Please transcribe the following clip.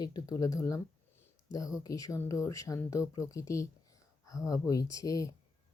একটু তুলে ধরলাম। দেখো কি সুন্দর শান্ত প্রকৃতি, হাওয়া বইছে।